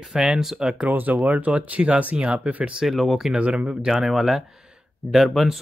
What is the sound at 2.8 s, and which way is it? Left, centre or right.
Speech, centre.